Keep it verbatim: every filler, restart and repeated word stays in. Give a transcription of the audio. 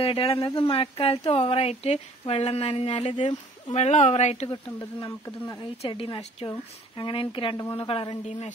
കേടുകളെന്നത് മഴക്കാലത്ത് ഓവറായിട്ട് വെള്ളം നനഞ്ഞാലിത് വെള്ളം ഓവറായിട്ട് കിട്ടുമ്പോൾ നമുക്കിത് ഈ ചെടി നശിച്ചു പോകും. അങ്ങനെ എനിക്ക് രണ്ട് മൂന്ന് കളറുണ്ട്.